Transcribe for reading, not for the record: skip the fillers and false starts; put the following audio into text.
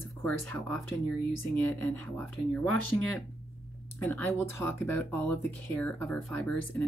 Of course, how often you're using it and how often you're washing it. And I will talk about all of the care of our fibers in